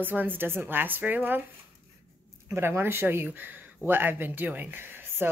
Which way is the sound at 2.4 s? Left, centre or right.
Right.